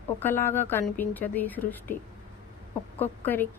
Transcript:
ఒకలాగా కనిపించదు ఈ సృష్టి. ఒక్కొక్కరికి.